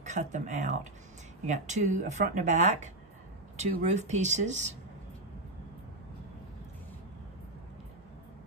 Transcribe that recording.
Cut them out. You got two, a front and a back, two roof pieces.